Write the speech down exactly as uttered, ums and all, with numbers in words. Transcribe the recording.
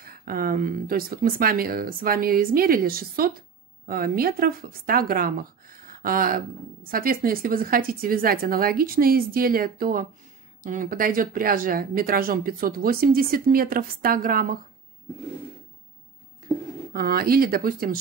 То есть вот мы с вами, с вами измерили шестьсот метров в ста граммах. Соответственно, если вы захотите вязать аналогичное изделие, то подойдет пряжа метражом пятьсот восемьдесят метров в ста граммах. Или, допустим,